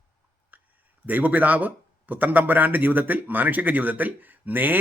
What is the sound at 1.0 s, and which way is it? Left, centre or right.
A man's voice, right.